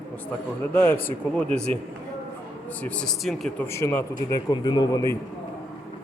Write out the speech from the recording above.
Ось так виглядає, всі колодязі, всі стінки, товщина тут іде комбінований.